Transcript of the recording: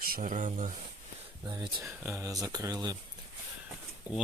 Шарана навіть закрили.